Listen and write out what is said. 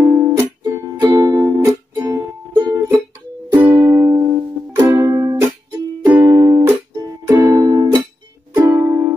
(no speech)